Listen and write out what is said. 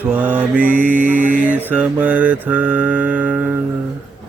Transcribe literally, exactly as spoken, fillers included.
Swami Samarth.